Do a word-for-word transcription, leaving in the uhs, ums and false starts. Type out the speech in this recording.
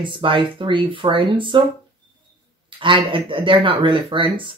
By three friends, and they're not really friends.